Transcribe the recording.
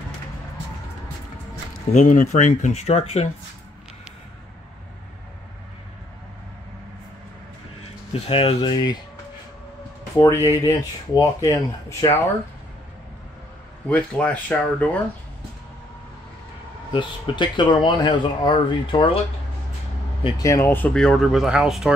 Aluminum frame construction. This has a 48-inch walk-in shower with glass shower door. This particular one has an RV toilet. It can also be ordered with a house toilet.